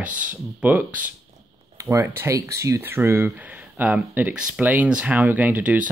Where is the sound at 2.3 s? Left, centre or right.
Right.